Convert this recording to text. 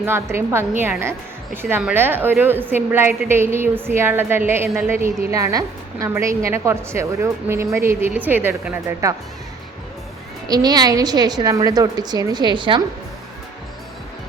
അത്രയും ഭംഗിയാണ്. പക്ഷെ നമ്മൾ ഒരു സിമ്പിളായിട്ട് ഡെയിലി യൂസ് ചെയ്യാനുള്ളതല്ലേ എന്നുള്ള രീതിയിലാണ് നമ്മൾ ഇങ്ങനെ കുറച്ച് ഒരു മിനിമം രീതിയിൽ ചെയ്തെടുക്കണത് കേട്ടോ. ഇനി അതിന് ശേഷം നമ്മൾ തൊട്ടിച്ചതിന് ശേഷം.